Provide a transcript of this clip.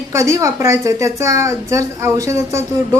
कधी वापरायचं, त्याचा जर औषधाचा जो डोस.